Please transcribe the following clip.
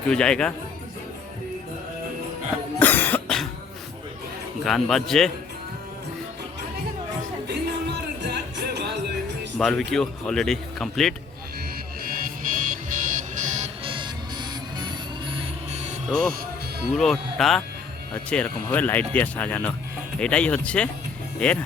জায়গা, গান বাজছে, barbecue already complete. তো পুরোটা হচ্ছে এরকমভাবে লাইট দিয়ে সাজানো, এটাই হচ্ছে এর।